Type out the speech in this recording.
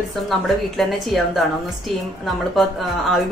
നമ്മുടെ വീട്ടിൽ തന്നെ ചെയ്യാവുന്നതാണ്. ഒന്ന് സ്റ്റീം നമ്മളിപ്പോൾ ആവി.